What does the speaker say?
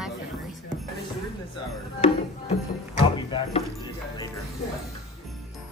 My family. I'll be back for this later.